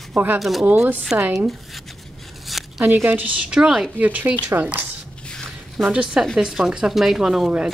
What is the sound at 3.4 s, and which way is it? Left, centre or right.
Speech, centre.